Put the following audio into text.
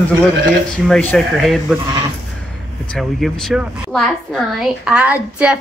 A little bit. She may shake her head, but that's how we give a shot. Last night, I definitely